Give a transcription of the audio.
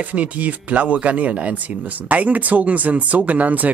Definitiv blaue Garnelen einziehen müssen. Eingezogen sind sogenannte